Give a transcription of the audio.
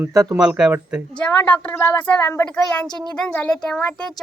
आता तुम्हाला काय वाटतंय? जेव्हा डॉक्टर बाबासाहेब आंबेडकर यांचे निधन झाले तेव्हा ते.